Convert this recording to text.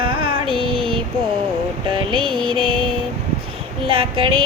કાળી પોટલી રે. લાકડી.